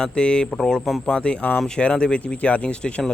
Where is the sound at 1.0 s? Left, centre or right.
Left.